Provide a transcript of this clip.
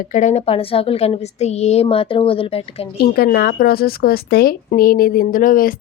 ఎక్కడైనా పనసాకులు కనిపిస్తే ఏ మాత్రం వదిలిపెట్టకండి. ఇంకా నా ప్రాసెస్కి వస్తే నేను ఇది ఇందులో వేస్తే.